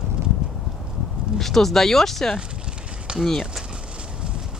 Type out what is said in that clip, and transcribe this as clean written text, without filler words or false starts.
Что, сдаешься? Нет.